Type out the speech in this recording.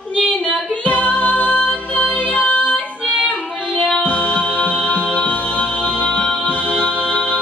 Ненаглядная земля.